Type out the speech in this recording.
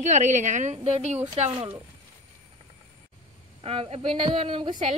എനിക്കും അറിയില്ല, ഞാൻ ഇതായിട്ട് യൂസ്ഡ് ആവണുള്ളൂ. പിന്നെ അത് പറഞ്ഞാൽ നമുക്ക് സെൽഫ്.